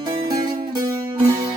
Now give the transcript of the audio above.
(no speech)